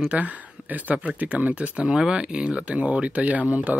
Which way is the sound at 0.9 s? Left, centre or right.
Right.